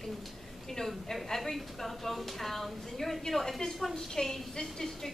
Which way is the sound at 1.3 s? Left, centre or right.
Centre.